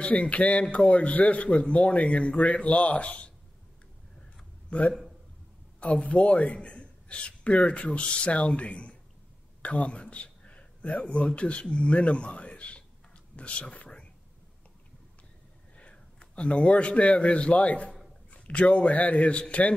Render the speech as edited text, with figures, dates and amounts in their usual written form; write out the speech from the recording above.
Can coexist with mourning and great loss, but avoid spiritual sounding comments that will just minimize the suffering. On the worst day of his life, Job had his 10